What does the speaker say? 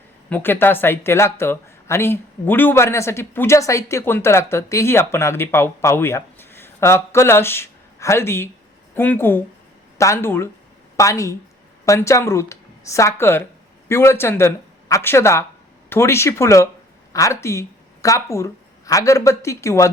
मुख्यतः साहित्य लागतं आणि गुढी उभारण्यासाठी पूजा साहित्य कोणतं लागतं तेही आपण अगदी पाहूया. कलश, हळदी, कुंकू, तांदूळ, पाणी, पंचामृत, साखर, पिवळं चंदन, अक्षदा, थोडीशी फुलं, आरती, कापूर, अगरबत्ती किंवा.